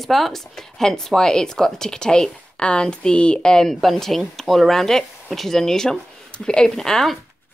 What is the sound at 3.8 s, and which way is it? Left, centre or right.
A woman's voice, centre.